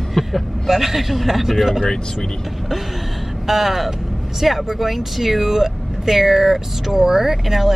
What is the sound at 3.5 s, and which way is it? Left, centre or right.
Speech, centre.